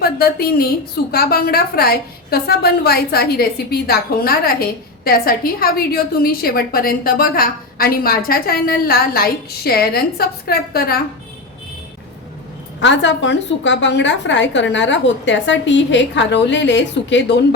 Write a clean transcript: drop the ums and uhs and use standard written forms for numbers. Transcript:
पद्धतीने सुका बांगडा फ्राय कसा बनवायचा ही रेसिपी दाखवणार आहे. त्यासाठी हा व्हिडिओ तुम्ही शेवटपर्यंत बघा आणि माझ्या चॅनलला लाईक, शेअर आणि सबस्क्राईब करा. आज आपण सुका बांगडा फ्राय करणार आहोत. त्यासाठी हे खारवलेले सुके दोन.